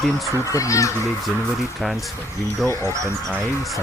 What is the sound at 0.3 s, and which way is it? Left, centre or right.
Speech, left.